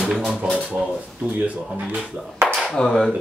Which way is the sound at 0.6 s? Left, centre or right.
Centre.